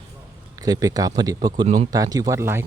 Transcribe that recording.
เคยไปกราบพระเดชพระคุณหลวงตาที่วัดหลาย